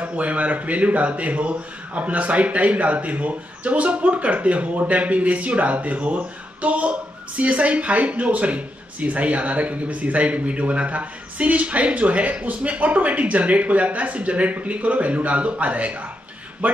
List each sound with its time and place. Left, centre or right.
0.0 s a man's voice: right